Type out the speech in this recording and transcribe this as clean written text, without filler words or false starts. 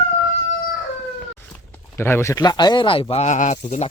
रायबा शेटला, अय रायबा, तुझं लाग.